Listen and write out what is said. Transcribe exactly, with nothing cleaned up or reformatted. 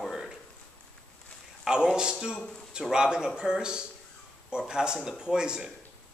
Word. I won't stoop to robbing a purse or passing the poison.